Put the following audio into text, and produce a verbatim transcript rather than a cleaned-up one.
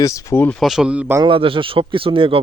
ফুল, ফসল, বাংলাদেশের সব কিছু নিয়ে।